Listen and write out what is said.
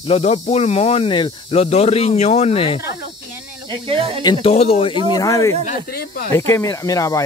Los dos pulmones, los dos riñones. En todo. Y mira, ve. Es que mira, mira, vaya.